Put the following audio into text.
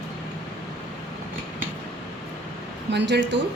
மஞ்சள் தூள்.